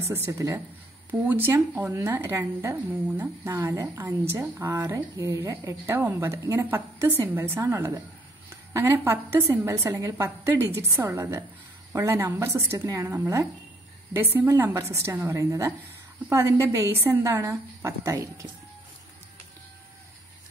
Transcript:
സിസ്റ്റത്തിൽ 0, 1, 2, 3, 4, 5, 6, 7, 8, 9 ഇങ്ങനെ 10 സിമ്പിൾസ് ആണുള്ളത്. അങ്ങനെ 10 സിമ്പിൾസ് അല്ലെങ്കിൽ 10 ഡിജിറ്റ്സ് ഉള്ള നമ്പർ സിസ്റ്റത്തിനെയാണ് നമ്മൾ decimal number system എന്ന് പറയുന്നത്. അപ്പോൾ അതിന്റെ ബേസ് എന്താണ്? 10 ആയിരിക്കും.